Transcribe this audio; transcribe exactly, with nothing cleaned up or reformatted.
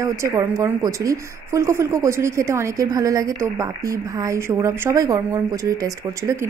হচ্ছে গরম গরম কচুরি, ফুলকো ফুলকো কচুরি খেতে অনেকের ভালো লাগে। তো বাপি, ভাই, সৌরভ সবাই গরম গরম কচুরি টেস্ট করছিল।